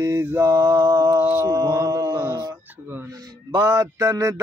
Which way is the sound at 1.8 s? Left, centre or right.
Right.